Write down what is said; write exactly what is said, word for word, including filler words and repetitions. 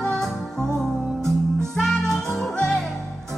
Home, sad old.